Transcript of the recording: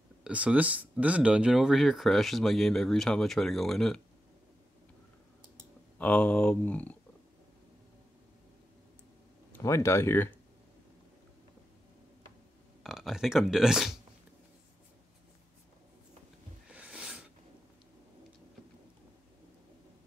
So this dungeon over here crashes my game every time I try to go in it. I might die here. I think I'm dead.